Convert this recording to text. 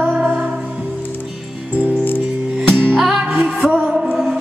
I keep falling.